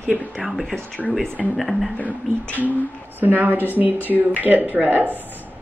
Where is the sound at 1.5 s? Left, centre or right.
Centre.